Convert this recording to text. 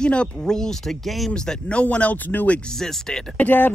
up rules to games that no one else knew existed. My dad